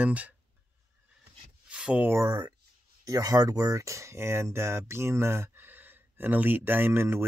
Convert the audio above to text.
For your hard work and being an elite diamond.